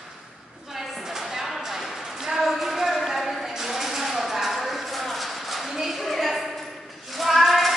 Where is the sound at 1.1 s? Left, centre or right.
Centre.